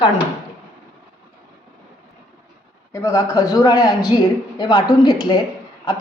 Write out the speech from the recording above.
काढून घेते. हे बघा, खजूर आणि अंजीर हे वाटून घेतलेत. आता.